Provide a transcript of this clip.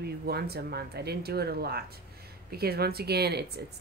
Once a month. I didn't do it a lot because once again, it's